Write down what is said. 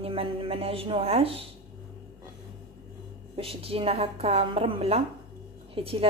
يعني ما نعجنوهاش باش تجينا هكا مرمله، حيت الا.